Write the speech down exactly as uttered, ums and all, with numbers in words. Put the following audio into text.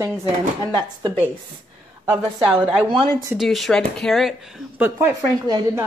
Things in, and that's the base of the salad. I wanted to do shredded carrot, but quite frankly, I did not.